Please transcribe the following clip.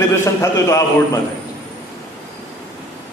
Celebration થતું હોય તો આ વોર્ડમાં થાય.